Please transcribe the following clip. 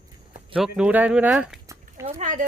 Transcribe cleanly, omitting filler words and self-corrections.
ยกดูได้ด้วยนะ แล้วท่าเดิน